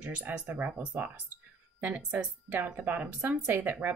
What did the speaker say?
As the rebels lost. Then it says down at the bottom, some say that